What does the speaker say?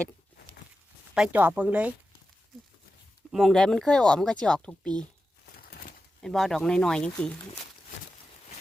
ไปจอบเบิ่งเลย หม่องใดมันเคยออกมันก็สิออกทุกปี แม่นบ่ ดอกน้อยๆ จังซี่